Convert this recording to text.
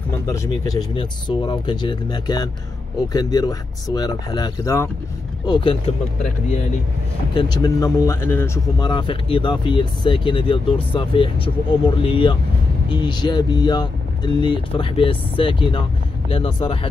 منظر جميل، كتعجبني هاد الصورة وكنجي لهاد المكان وكندير واحد التصويره بحال هكذا وكنكمل الطريق ديالي. كنتمنى من الله اننا نشوفوا مرافق إضافية للساكنه ديال دور الصفيح، نشوفوا أمور اللي هي إيجابية اللي تفرح بها الساكنة، لأن صراحة.